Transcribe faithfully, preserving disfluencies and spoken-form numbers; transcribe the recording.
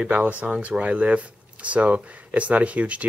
Balisongs where I live, so it's not a huge deal.